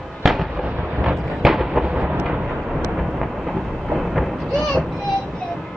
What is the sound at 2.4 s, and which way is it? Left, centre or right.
Vehicle, centre.